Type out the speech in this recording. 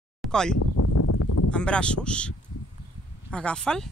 Coll, en braços. Agafa'l.